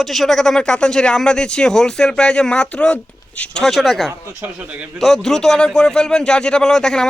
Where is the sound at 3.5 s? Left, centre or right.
Centre.